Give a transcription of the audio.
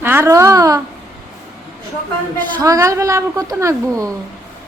আরো সকালবেলা আবার কত নাকবো?